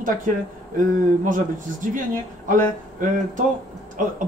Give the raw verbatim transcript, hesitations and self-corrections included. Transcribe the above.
Takie y, może być zdziwienie, ale y, to.